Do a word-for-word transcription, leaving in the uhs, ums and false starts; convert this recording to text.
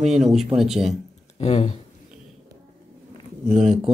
민이는 오십 번 했지? 예. 이거는 했고.